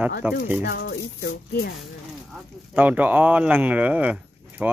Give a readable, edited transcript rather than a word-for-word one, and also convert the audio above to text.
Tau cho lần rồi.